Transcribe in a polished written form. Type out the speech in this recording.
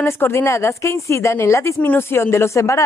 Coordinadas que incidan en la disminución de los embarazos.